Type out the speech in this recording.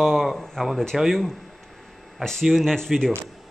I want to tell you. I see you next video.